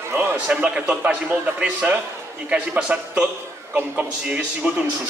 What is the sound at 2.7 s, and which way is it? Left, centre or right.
Speech, right.